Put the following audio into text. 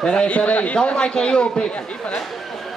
Peraí, peraí. Dá o mic aí, ô Bacon. Rifa, né?